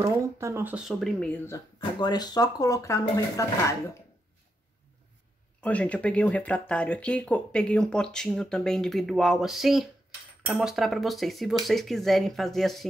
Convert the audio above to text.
Pronta a nossa sobremesa. Agora é só colocar no refratário. Ó, gente, eu peguei um refratário aqui, peguei um potinho também individual assim, pra mostrar pra vocês. Se vocês quiserem fazer assim